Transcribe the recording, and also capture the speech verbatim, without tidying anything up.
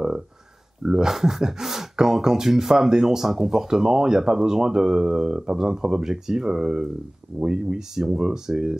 Le... quand, quand une femme dénonce un comportement, il n'y a pas besoin de, pas besoin de preuves objectives. Euh, oui, oui, si on veut, c'est.